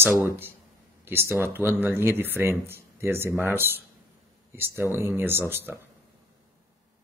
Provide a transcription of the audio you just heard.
Saúde, que estão atuando na linha de frente desde março, estão em exaustão.